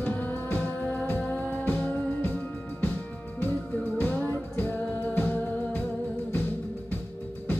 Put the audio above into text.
With the white dove.